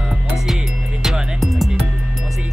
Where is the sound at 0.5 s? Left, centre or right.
Centre.